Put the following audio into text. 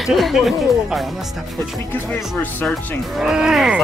All right, I'm gonna stop torturing. It's because we were searching for them.